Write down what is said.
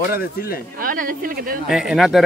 Ahora decirle. Ahora decirle que te En.